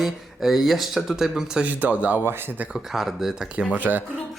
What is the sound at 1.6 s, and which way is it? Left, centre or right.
Speech, right.